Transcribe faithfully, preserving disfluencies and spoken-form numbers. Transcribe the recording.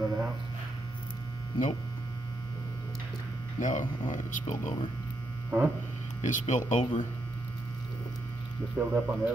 In the house. Nope. No, it spilled over. Huh? It spilled over. It filled up on the other.